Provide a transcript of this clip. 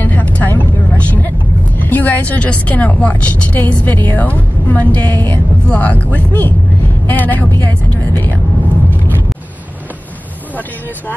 Didn't have time, we were rushing it. You guys are just gonna watch today's video, Monday vlog with me, and I hope you guys enjoy the video. What do you guys want?